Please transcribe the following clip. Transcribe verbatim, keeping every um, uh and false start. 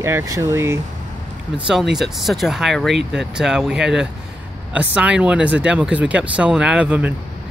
Actually, I've been selling these at such a high rate that uh, we had to assign one as a demo because we kept selling out of them, and